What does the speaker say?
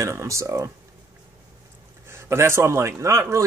Minimum, so. But that's why I'm like, not really.